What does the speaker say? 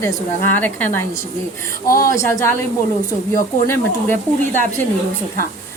တယ်ဆိုတာငါတဲ့ခံနိုင်ရှိသေး။အော်ယောက်ျားလေးမို့လို့ဆိုပြီးတော့ကိုနဲ့မတူတဲ့ပူရီသားဖြစ်နေလို့ဆိုထား။